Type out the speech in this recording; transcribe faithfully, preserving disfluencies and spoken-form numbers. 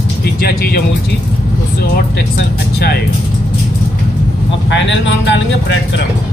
Pizza चीज़, अमूल चीज़, उससे और texture अच्छा आएगा। अब फाइनल में हम डालेंगे ब्रेड क्रम्ब।